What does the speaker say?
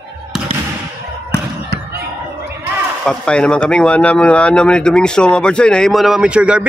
Patay naman kaming wala naman ni Domingo mga birds. Nahimo naman Mitchell Garbi.